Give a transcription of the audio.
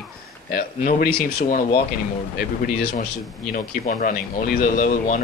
Nobody seems to want to walk anymore. Everybody just wants to, keep on running. Only the level 1